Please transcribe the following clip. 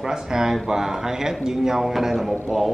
Crash 2 và hi-hat như nhau. Ngay đây là một bộ.